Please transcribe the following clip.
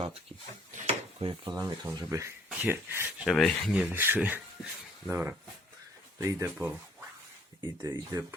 Klatki. Tylko je pozamykam, żeby nie wyszły. Dobra. To idę.